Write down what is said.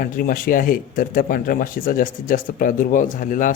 पांढरी माशी आहे, तर त्या पांढऱ्या माशीचा जास्तीत जास्त प्रादुर्भाव झालेला.